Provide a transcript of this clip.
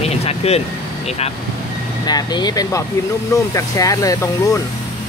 นี่เห็นชัดขึ้นนี่ครับ แบบนี้เป็นเบาะพิมพ์นุ่มๆจากแชทเลยตรงรุ่น